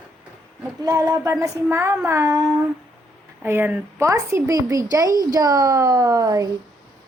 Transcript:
Naglalaba na si Mama. Ayan po si Baby Joy Joy.